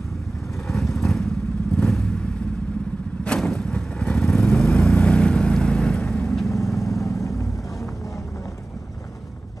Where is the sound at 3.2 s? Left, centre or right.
Centre.